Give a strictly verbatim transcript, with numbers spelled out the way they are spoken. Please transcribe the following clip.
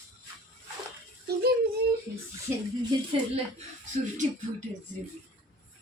இது என்னது? என்னன்னே தெரியல, சுருட்டி போட்டு வச்சிருக்கு.